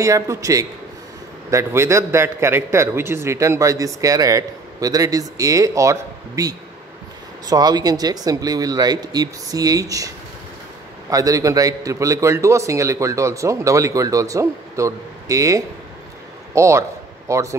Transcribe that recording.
We have to check that whether that character which is written by this caret, whether it is A or B. So how we can check? Simply we will write if ch, either you can write triple equal to or single equal to also, double equal to also. So A or.